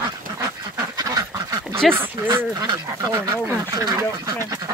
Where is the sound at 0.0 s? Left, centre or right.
Right.